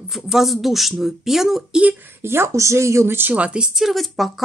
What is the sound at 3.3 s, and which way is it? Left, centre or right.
Speech, right.